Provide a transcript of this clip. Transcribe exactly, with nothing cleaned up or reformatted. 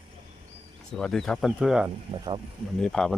สวัสดีครับเพื่อนๆนะครับ วันนี้พา